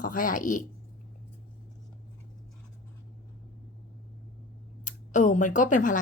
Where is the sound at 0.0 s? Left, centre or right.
Left.